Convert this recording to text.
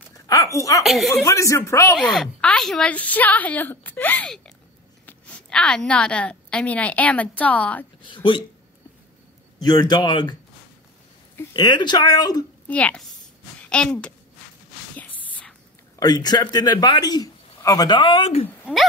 What is your problem? I'm a child. I'm not a, I mean, I am a dog. Wait, you're a dog and a child? Yes. And, yes. Are you trapped in that body of a dog? No.